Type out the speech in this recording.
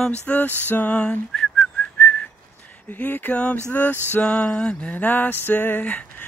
Comes the sun, here comes the sun, and I say